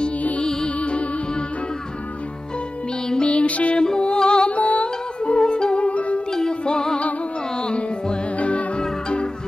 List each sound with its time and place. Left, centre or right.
0.4 s music: left
0.7 s music: left
3.3 s music: left
3.7 s music: left
4.5 s music: left
4.8 s music: left
5.8 s music: left
6.6 s music: left
8.4 s music: left